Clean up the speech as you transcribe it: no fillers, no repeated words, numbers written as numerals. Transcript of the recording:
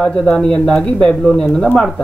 ರಾಜಧಾನಿಯನ್ನಾಗಿ ಬ್ಯಾಬಿಲೋನಿಯನ್ನ ಮಾಡ್ತಾರೆ.